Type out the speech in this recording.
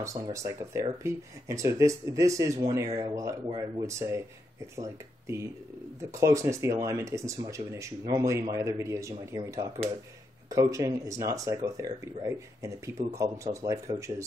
Counseling or psychotherapy. And so this is one area where I would say it's like the closeness, the alignment isn't so much of an issue. Normally in my other videos, you might hear me talk about coaching is not psychotherapy, right? And the people who call themselves life coaches